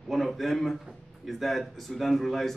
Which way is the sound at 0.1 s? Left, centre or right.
Centre.